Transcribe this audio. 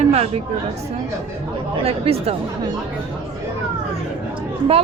Barbecue রাখছে। Leg piece দাও। হ্যাঁ। বাবা।